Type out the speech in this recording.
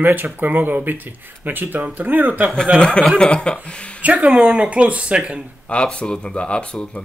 Matchup koji je mogao biti na čitavom turniru, tako da ali čekamo ono close second. Apsolutno da, apsolutno.